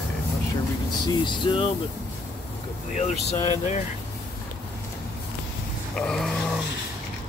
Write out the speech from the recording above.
Not sure we can see still, but go to the other side there.